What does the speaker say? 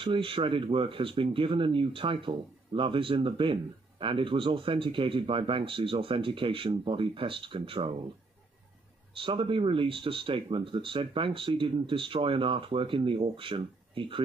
Shredded work has been given a new title, Love is in the Bin, and it was authenticated by Banksy's authentication body PestControl. Sotheby released a statement that said Banksy didn't destroy an artwork in the auction, he